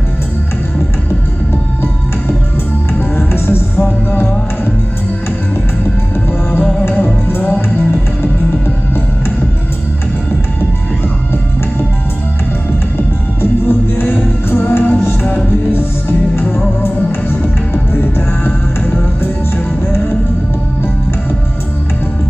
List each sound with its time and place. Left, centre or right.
2.9 s music: left
7.4 s music: left
13.4 s music: left
17.9 s music: left
18.8 s music: left